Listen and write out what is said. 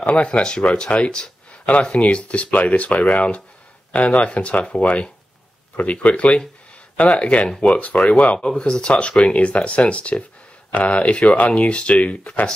And I can actually rotate, and I can use the display this way round, and I can type away pretty quickly. And that again works very well because the touchscreen is that sensitive. If you're unused to